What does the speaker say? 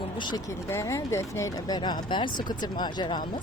Bu şekilde Defne ile beraber scooter maceramız.